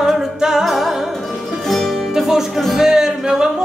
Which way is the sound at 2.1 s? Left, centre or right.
Centre.